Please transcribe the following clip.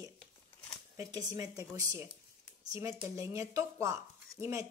Perché si mette così, si mette il legnetto qua, gli mette.